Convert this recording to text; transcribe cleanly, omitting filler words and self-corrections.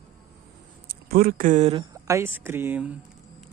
Burger, ice cream.